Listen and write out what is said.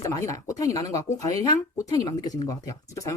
진짜 많이 나요. 꽃향이 나는 것 같고 과일향, 꽃향이 막 느껴지는 것 같아요. 직접 사용.